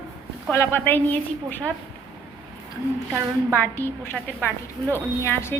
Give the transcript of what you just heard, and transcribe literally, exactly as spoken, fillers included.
কলা পাতায় নিয়েছি প্রসাদ, কারণ বাটি, প্রসাদের বাটিগুলো নিয়ে আসে।